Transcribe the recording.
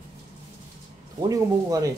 돈이고 뭐고 간에.